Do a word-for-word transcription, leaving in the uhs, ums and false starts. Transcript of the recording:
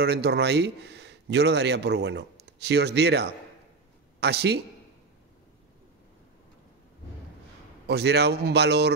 En torno ahí, yo lo daría por bueno. Si os diera así, os diera un valor.